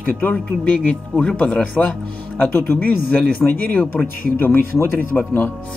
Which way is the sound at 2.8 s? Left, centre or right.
Left.